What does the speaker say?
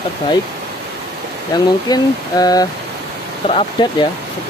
Terbaik yang mungkin terupdate ya.